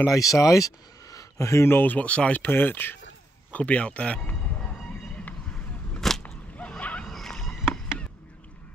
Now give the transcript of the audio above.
A nice size, and who knows what size perch could be out there.